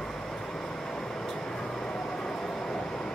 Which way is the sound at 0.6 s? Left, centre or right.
Centre.